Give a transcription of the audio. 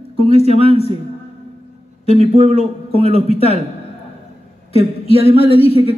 Con este avance de mi pueblo con el hospital. Y además le dije que